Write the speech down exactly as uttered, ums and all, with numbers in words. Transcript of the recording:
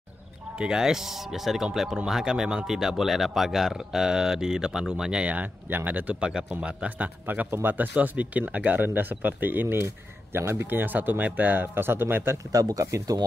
Oke guys, biasa di komplek perumahan kan memang tidak boleh ada pagar eh, di depan rumahnya ya. Yang ada tuh pagar pembatas. Nah, pagar pembatas itu harus bikin agak rendah seperti ini. Jangan bikin yang satu meter. Kalau satu meter kita buka pintu.